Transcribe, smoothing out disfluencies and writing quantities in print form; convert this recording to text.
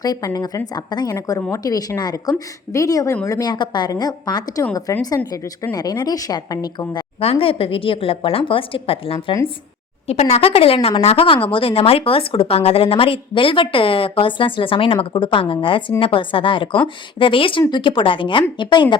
பண்ணுங்கள் ஃப்ரெண்ட்ஸ். அப்போ தான் எனக்கு ஒரு மோட்டிவேஷனாக இருக்கும். வீடியோவை முழுமையாக பாருங்கள். பார்த்துட்டு உங்கள் ஃப்ரெண்ட்ஸ் அண்ட் ரிலேட்டிவ்ஸ்க்கு நிறைய நிறைய ஷேர் பண்ணிக்கோங்க. வாங்க இப்போ வீடியோக்குள்ளே போகலாம். ஃபர்ஸ்ட் டிப் பார்த்துலாம் ஃப்ரெண்ட்ஸ். இப்போ நகை கடையில் நம்ம நகை வாங்கும் போது இந்த மாதிரி பர்ஸ் கொடுப்பாங்க. அதில் இந்த மாதிரி வெல்வெட் பர்ஸ்லாம் சில சமயம் நமக்கு கொடுப்பாங்கங்க. சின்ன பர்ஸாக தான் இருக்கும். இதை வேஸ்ட்டுன்னு தூக்கி போடாதீங்க. இப்போ இந்த